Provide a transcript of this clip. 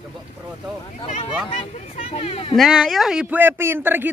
Nah, yo ibu pinter gitu.